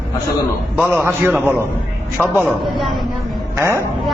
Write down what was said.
হাসো কেন? বলো, হাসিও না, বলো, সব বলো। হ্যাঁ?